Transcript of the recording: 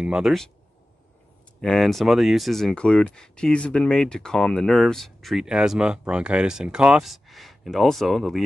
Mothers. And some other uses include teas have been made to calm the nerves, treat asthma, bronchitis, and coughs. And also the